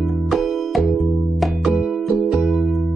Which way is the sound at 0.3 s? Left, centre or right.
Centre.